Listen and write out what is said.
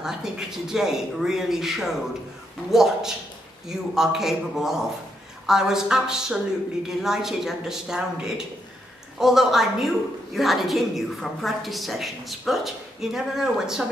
I think today really showed what you are capable of. I was absolutely delighted and astounded, although I knew you had it in you from practice sessions, but you never know when somebody